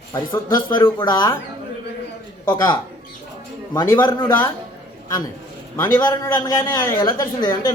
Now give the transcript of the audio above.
పరిశుద్ధ స్వరూపుడా, ఒక మణివర్ణుడా అని. మణివర్ణుడు అనగానే ఎలా తెలిసింది అంటే